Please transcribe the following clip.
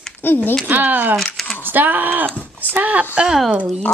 Thank you. Stop! Stop! Oh, you.